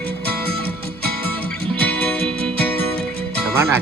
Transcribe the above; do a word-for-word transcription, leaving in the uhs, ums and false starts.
สามารถ